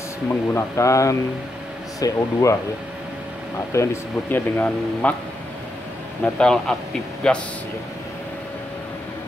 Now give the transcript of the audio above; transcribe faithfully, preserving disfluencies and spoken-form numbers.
Menggunakan C O dua ya, atau yang disebutnya dengan M A G, metal aktif gas ya.